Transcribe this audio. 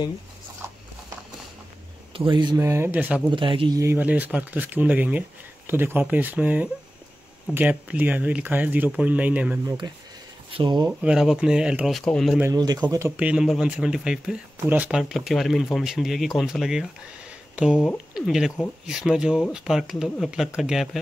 तो गाइस मैं जैसा आपको बताया कि यही वाले स्पार्क प्लग्स क्यों लगेंगे, तो देखो आप इसमें गैप लिया है, लिखा है 0.9 mm। ओके, सो अगर आप अपने अल्ट्रोज़ का ओनर मैनुअल देखोगे तो पेज नंबर 175 पे पूरा स्पार्क प्लग के बारे में इंफॉर्मेशन दिया है कि कौन सा लगेगा। तो ये देखो इसमें जो स्पार्क प्लग का गैप है।